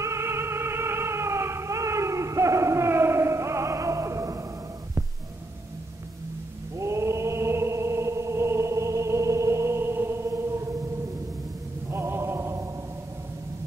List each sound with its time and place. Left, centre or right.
0.0 s music: right
6.8 s chant: right
11.9 s chant: right